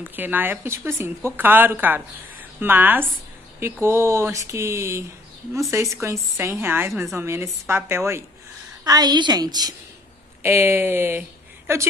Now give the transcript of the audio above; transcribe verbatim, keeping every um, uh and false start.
Porque na época, tipo assim, ficou caro, caro. Mas ficou, acho que, não sei se ficou em cem reais, mais ou menos, esse papel aí. Aí, gente, é, eu tive